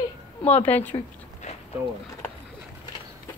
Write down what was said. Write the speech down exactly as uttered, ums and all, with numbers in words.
My pants ripped. Don't worry.